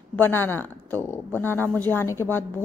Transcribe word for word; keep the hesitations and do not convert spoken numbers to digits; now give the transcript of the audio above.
बनाना। तो बनाना मुझे आने के बाद बहुत।